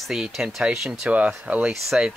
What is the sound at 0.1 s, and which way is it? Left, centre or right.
Speech, centre.